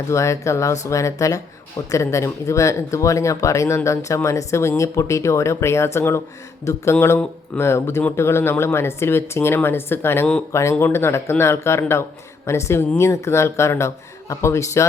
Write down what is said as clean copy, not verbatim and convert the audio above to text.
ദുആക്ക് അള്ളാഹു സുബ്ഹാനഹു വ തആല ഉത്തരം തരും. ഇതുപോലെ ഞാൻ പറയുന്നത് എന്താണെന്ന് വെച്ചാൽ, മനസ്സ് വിങ്ങിപ്പൊട്ടിയിട്ട് ഓരോ പ്രയാസങ്ങളും ദുഃഖങ്ങളും ബുദ്ധിമുട്ടുകളും നമ്മൾ മനസ്സിൽ വെച്ചിങ്ങനെ മനസ്സ് കനം കൊണ്ട് നടക്കുന്ന ആൾക്കാരുണ്ടാവും, മനസ്സ് വിങ്ങി നിൽക്കുന്ന ആൾക്കാരുണ്ടാവും. അപ്പോൾ.